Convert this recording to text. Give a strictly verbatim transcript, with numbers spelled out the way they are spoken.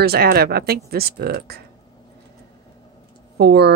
Out of, I think, this book for.